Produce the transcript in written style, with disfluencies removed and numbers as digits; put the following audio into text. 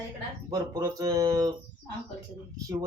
भरपूरच अंकलचं. ही.